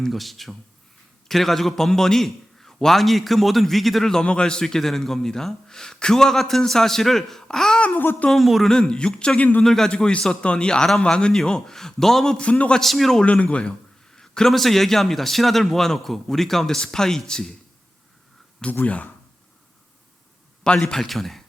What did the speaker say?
것이죠. 그래가지고 번번이 왕이 그 모든 위기들을 넘어갈 수 있게 되는 겁니다. 그와 같은 사실을 아무것도 모르는 육적인 눈을 가지고 있었던 이 아람 왕은요, 너무 분노가 치밀어 오르는 거예요. 그러면서 얘기합니다. 신하들 모아놓고 우리 가운데 스파이 있지? 누구야? 빨리 밝혀내.